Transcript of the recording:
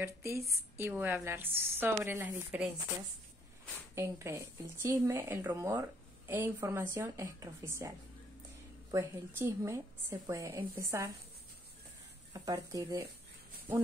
Ortiz y voy a hablar sobre las diferencias entre el chisme, el rumor e información extraoficial. Pues el chisme se puede empezar a partir de una